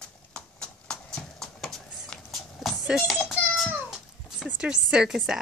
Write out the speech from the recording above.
Sister Circus.